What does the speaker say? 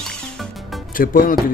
Se pueden utilizar.